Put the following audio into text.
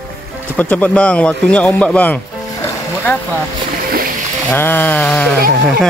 Cepet-cepet bang, waktunya ombak bang. Buat apa? Ah.